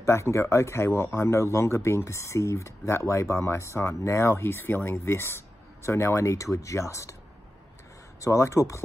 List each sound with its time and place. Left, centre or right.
0.0 s a man's voice: left
8.2 s a man's voice: left